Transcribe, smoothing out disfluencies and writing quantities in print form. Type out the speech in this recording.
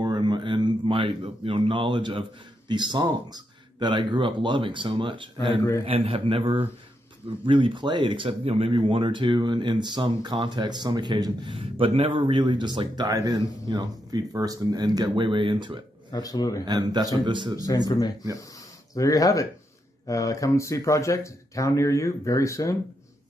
And my knowledge of these songs that I grew up loving so much, and have never really played except maybe one or two in some context, some occasion, but never really just like dive in, feet first and get way, way into it. Absolutely. And that's what this is. Same for me. Yeah. So there you have it. Come and See Project, town near you, very soon.